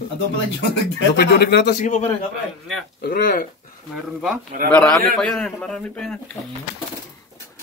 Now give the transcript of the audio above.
Ado pala yung Ado pa yung natin. Sige pa, pare. Agra. Meron ba? Marami pa yan. Marami pa yan.